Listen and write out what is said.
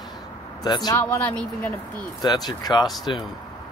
That's not what I'm even gonna be. That's your costume.